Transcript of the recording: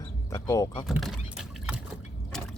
ตะโกกครับ